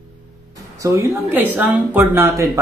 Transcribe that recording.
So yun lang guys ang chord natin.